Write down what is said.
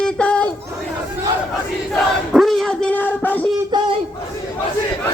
চাই, খুনি হাসিনার ফাঁসি চাই।